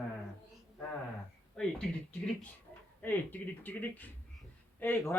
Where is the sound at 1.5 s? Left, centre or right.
Centre.